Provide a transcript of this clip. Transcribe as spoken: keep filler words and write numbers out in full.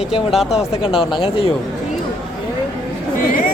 വിടാത്ത അവസ്ഥയൊക്കെ ഉണ്ടാവാറുണ്ട്. അങ്ങനെ ചെയ്യുമോ?